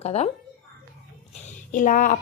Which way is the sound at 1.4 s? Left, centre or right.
Left.